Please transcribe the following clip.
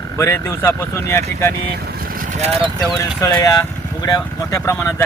बरेच दिवसापासून या ठिकाणी या रस्त्यावरील सळया उघड्या मोठ्या प्रमाणात.